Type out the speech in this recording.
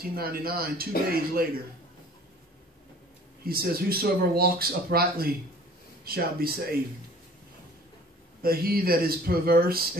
1999, 2 days later, he says, "Whosoever walks uprightly shall be saved. But he that is perverse